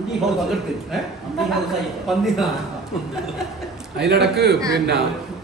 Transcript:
പങ്കെടുത്ത് പന്തി. അതിലിടക്ക് പിന്നെ.